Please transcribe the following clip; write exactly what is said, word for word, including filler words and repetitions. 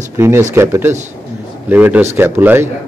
Splenius capitis, levator scapulae.